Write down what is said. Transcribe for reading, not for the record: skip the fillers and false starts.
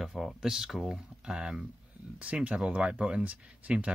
I thought this is cool. Seems to have all the right buttons, seems to have